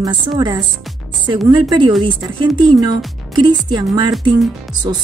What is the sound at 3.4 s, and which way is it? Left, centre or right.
Speech, centre.